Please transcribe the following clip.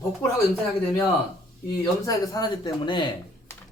복구를 하고 염색하게 되면 이 염색의 산화제 때문에.